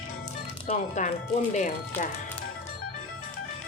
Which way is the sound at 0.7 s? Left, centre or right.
Left.